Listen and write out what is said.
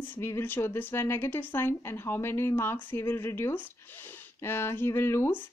We will show this by negative sign, and how many marks he will reduce, he will lose.